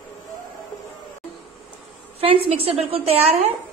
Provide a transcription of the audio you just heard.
Friends, mixer बिल्कुल तैयार है।